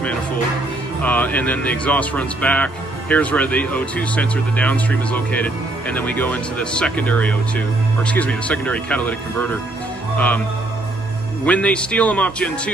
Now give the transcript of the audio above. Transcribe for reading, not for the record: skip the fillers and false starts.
Manifold, and then the exhaust runs back. Here's where the O2 sensor, the downstream, is located, and then we go into the secondary O2, or excuse me, the secondary catalytic converter. When they steal them off Gen 2,